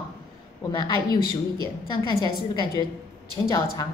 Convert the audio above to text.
我们爱右手一点，这样看起来是不是感觉前脚长？